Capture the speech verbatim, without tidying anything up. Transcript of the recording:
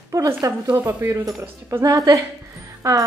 Podle stavu toho papíru to prostě poznáte. A